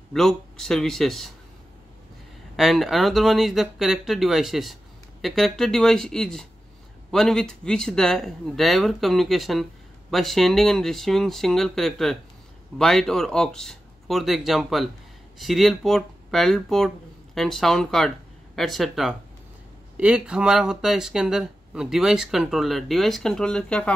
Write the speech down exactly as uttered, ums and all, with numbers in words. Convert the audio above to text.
Block services. And another one is the character devices. A character device is one with which the driver communication by sending and receiving single character, byte or octs. For the example, serial port, parallel port and sound card, et cetera. एक हमारा होता है इसके अंदर device controller. Device controller क्या काम